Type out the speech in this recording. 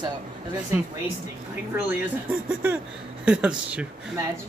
So I was gonna say he's wasting, but he really isn't. That's true. Imagine.